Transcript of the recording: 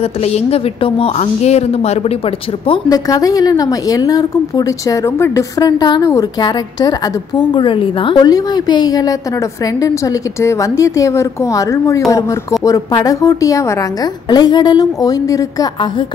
எங்க விட்டோமோ அங்கே இருந்து மறுபடியும் படிச்சிருப்போம். இந்த கதையில நம்ம எல்லாருக்கும் பிடிச்ச ரொம்ப டிஃப்ரெண்டான ஒரு கேரக்டர் அது பூங்குழலி தான். கொல்லிவாய் பேய்களை தன்னோட ஃப்ரெண்டுன்னு சொல்லிக்கிட்டு வந்தியத்தேவருக்கும் அருள்மொழிவர்மருக்கும் ஒரு படகோட்டியா வராங்க. அலைகடலும் ஓய்ந்திருக்க அகு